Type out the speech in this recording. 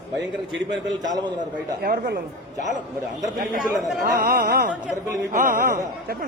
భయంకరంగా చెడిపోయిన పిల్లలు చాలా మంది ఉన్నారు బయట. ఎవరి పిల్లలు? చాలా మరి అందరి పిల్లలు మీ పిల్లలు అన్నారు. అందరి పిల్లలు మీ పిల్లలు అన్నారు కదా. చెప్పండి.